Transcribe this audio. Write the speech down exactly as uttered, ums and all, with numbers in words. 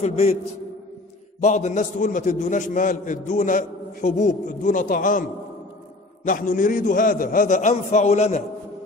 في البيت. بعض الناس تقول ما تدوناش مال، ادونا حبوب، ادونا طعام، نحن نريد هذا، هذا أنفع لنا.